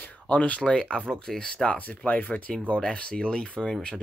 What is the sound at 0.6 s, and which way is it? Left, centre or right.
Speech, left.